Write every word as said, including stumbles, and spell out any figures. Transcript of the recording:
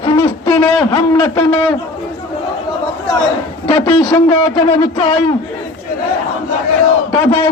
ফিলিস্তিনে হামলা কেন? জাতিসংঘ জবাব চাই। গাজায়।